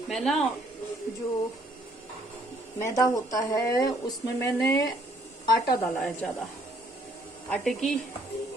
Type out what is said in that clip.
मैं ना जो मैदा होता है उसमें मैंने आटा डाला है ज़्यादा, आटे की।